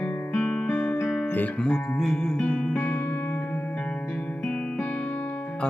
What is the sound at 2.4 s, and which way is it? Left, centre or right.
Music, left.